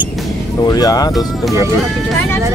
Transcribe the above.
No worry, ah, don't be afraid.